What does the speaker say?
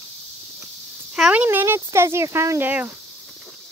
How many minutes does your phone do?